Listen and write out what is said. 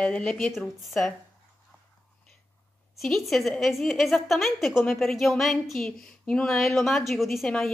Delle pietruzze. Si inizia esattamente come per gli aumenti in un anello magico di 6 maglie.